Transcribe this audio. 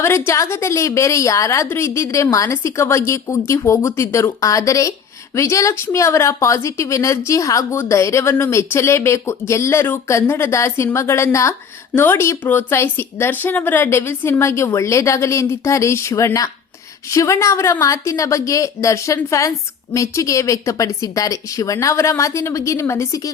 ಅವರ ಜಾಗದಲ್ಲಿ ಬೇರೆ ಯಾರಾದರೂ ಇದ್ದಿದ್ರೆ ಮಾನಸಿಕವಾಗಿ ಕುಗ್ಗಿ ಹೋಗುತ್ತಿದ್ದರು. ಆದರೆ ವಿಜಯಲಕ್ಷ್ಮಿ ಅವರ ಪಾಸಿಟಿವ್ ಎನರ್ಜಿ ಹಾಗೂ ಧೈರ್ಯವನ್ನು ಮೆಚ್ಚಲೇಬೇಕು. ಎಲ್ಲರೂ ಕನ್ನಡದ ಸಿನಿಮಾಗಳನ್ನ ನೋಡಿ ಪ್ರೋತ್ಸಾಹಿಸಿ. ದರ್ಶನ್ ಅವರ ಡೆವಿಲ್ ಸಿನಿಮಾಗೆ ಒಳ್ಳೇದಾಗಲಿ ಎಂದಿದ್ದಾರೆ ಶಿವಣ್ಣ. ಶಿವಣ್ಣ ಅವರ ಮಾತಿನ ಬಗ್ಗೆ ದರ್ಶನ್ ಫ್ಯಾನ್ಸ್ ಮೆಚ್ಚುಗೆ ವ್ಯಕ್ತಪಡಿಸಿದ್ದಾರೆ. ಶಿವಣ್ಣ ಅವರ ಮಾತಿನ ಬಗ್ಗೆ ನಿಮ್ಮ ಅನಿಸಿಕೆ.